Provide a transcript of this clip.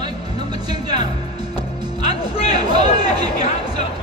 Number 2 down. And 3 up. Keep your hands up.